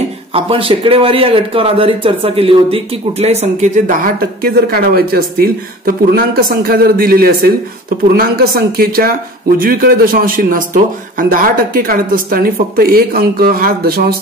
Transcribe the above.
आपण शेकडेवारी या घटकावर आधारित चर्चा केली होती की कुठल्याही संख्येचे 10% जर काढावायचे असतील तर पूर्णांक संख्या जर दिलेली असेल तर पूर्णांक संख्येच्या उजवीकडे दशांश चिन्ह असतो आणि 10% काढत असताना फक्त एक अंक हा दशांश.